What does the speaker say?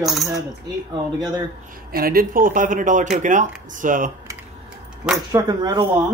I already had, that's 8 all together. And I did pull a $500 token out, so we're trucking right along.